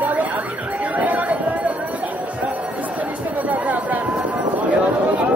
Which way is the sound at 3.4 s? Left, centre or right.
Right.